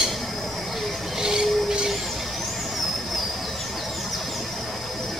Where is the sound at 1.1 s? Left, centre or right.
Centre.